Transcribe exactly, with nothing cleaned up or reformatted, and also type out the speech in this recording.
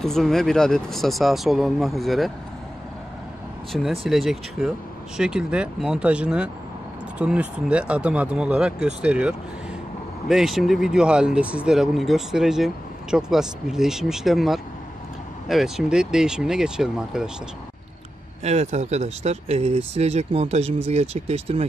Uzun ve bir adet kısa sağ sol olmak üzere içinden silecek çıkıyor. Şu şekilde montajını kutunun üstünde adım adım olarak gösteriyor. Ben şimdi video halinde sizlere bunu göstereceğim. Çok basit bir değişim işlemi var. Evet, şimdi değişimine geçelim arkadaşlar. Evet arkadaşlar, e, silecek montajımızı gerçekleştirmek